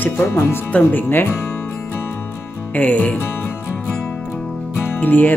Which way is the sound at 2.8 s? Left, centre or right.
Left.